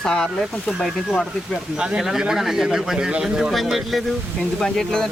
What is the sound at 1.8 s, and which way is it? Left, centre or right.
A man's voice, centre.